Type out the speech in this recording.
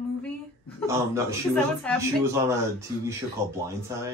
Movie? No, she was on a TV show called Blindside.